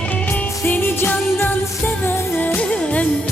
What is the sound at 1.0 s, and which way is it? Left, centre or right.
Music, left.